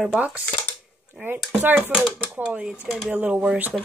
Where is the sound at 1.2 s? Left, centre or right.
Right.